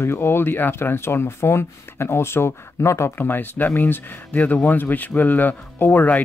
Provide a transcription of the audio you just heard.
You all the apps that are installed on my phone and also not optimized. That means they are the ones which will override.